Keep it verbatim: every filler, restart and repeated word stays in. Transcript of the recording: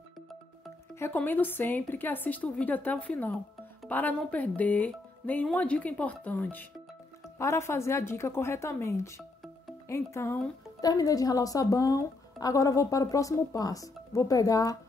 Recomendo sempre que assista o vídeo até o final, para não perder nenhuma dica importante, para fazer a dica corretamente. Então, terminei de ralar o sabão, agora vou para o próximo passo. Vou pegar